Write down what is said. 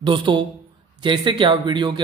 दोस्तों, जैसे कि आप वीडियो के